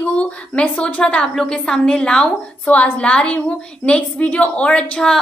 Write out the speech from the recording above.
हूँ। मैं सोच रहा था आप लोग के सामने लाऊं, सो आज ला रही हूँ। नेक्स्ट वीडियो और अच्छा।